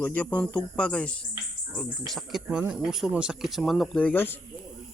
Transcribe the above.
Wa pong tugpa, guys. Og sakit man, uso man sakit sa manok diri, guys.